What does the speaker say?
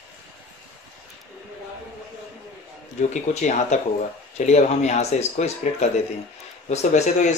जो कि कुछ यहाँ तक होगा। चलिए अब हम यहाँ से इसको स्प्लिट कर देते हैं। दोस्तों वैसे तो ये